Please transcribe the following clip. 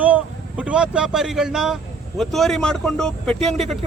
Footpath ವ್ಯಾಪಾರಿಗಳನ್ನ ಒತ್ತುವರಿ ಮಾಡಿಕೊಂಡು ಪೆಟ್ಟಿ ಅಂಗಡಿ.